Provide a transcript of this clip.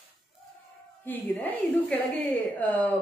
ಹೀಗಿದೆ. ಇದು ಕೆಳಗೆ.